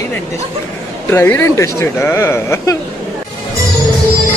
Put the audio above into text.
Tried and tested.